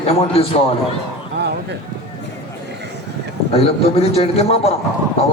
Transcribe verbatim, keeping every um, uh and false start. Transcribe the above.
Amount తీసుకోవాలి. ఐదు తొమ్మిది చేయండి. తిమ్మాపురం.